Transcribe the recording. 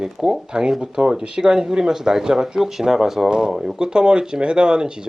되겠고, 당일부터 이제 시간이 흐르면서 날짜가 쭉 지나가서 요 끄트머리쯤에 해당하는 지점.